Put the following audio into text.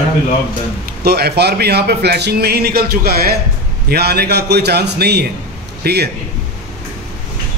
तो FRP यहाँ पे फ्लैशिंग में ही निकल चुका है, यहाँ आने का कोई चांस नहीं है, ठीक है।